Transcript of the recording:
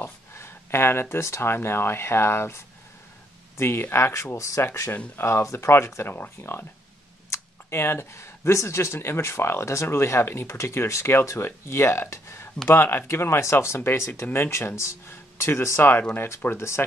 And at this time now I have the actual section of the project that I'm working on. And this is just an image file. It doesn't really have any particular scale to it yet, but I've given myself some basic dimensions to the side when I exported the section.